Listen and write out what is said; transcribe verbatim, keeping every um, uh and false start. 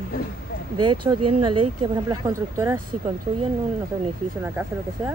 De hecho, tiene una ley que, por ejemplo, las constructoras, si construyen un, no sé, un edificio, una casa, lo que sea,